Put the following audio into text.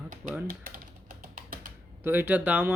তো এটার দাম।